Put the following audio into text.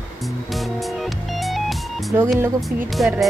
लोग इन लोगों को फीड कर रहे हैं।